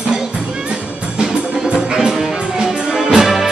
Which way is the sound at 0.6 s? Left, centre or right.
Right.